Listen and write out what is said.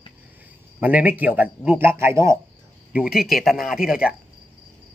มันเลยไม่เกี่ยวกับรูปลักษณ์ภายนอก อยู่ที่เจตนาที่เราจะ